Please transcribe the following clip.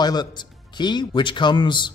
Pilot key, which comes